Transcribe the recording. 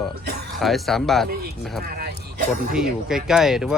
ขาย 3 บาทนะครับ คนที่อยู่ใกล้ๆหรือว่า